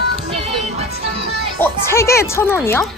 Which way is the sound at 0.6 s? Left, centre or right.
Centre.